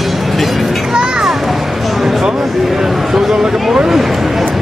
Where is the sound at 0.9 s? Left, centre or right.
Right.